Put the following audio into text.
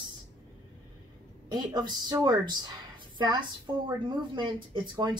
Eight of Swords, fast forward movement. It's going